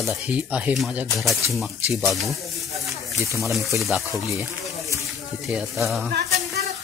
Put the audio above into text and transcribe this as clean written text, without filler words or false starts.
ही आहे माझ्या घराची मागची बाजू, जी तुम्हाला मी पहिले दाखवली आहे. इथे आता.